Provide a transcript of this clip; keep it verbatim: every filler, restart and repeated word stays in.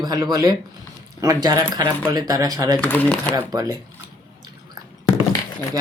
ভালো বলে, আর যারা খারাপ বলে তারা সারা জীবনই খারাপ বলে।